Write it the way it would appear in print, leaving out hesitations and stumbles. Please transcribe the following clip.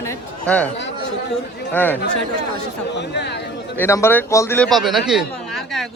হ্যাঁ। 70 হ্যাঁ। 59 88 56। এই নাম্বারে কল দিলে পাবে নাকি?